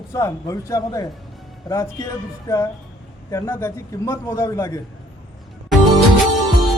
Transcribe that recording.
नुकसान भविष्यामध्ये राजकीयदृष्ट्या त्यांना त्याची किंमत मोजावी लागेल.